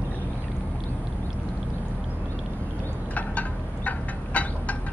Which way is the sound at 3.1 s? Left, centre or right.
Centre.